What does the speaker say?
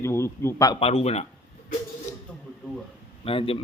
อยู่ปากรูมันอ่ะ ต้องขุดดูอ่ะ